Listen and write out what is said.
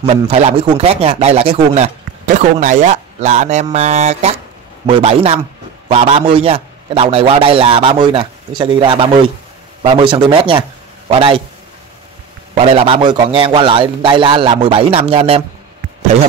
Mình phải làm cái khuôn khác nha. Đây là cái khuôn nè. Cái khuôn này á là anh em cắt 17 năm và 30 nha. Cái đầu này qua đây là 30 nè, tôi sẽ ghi ra 30 cm nha. Qua đây là 30, còn ngang qua lại đây là 17 năm nha anh em. Thì hôm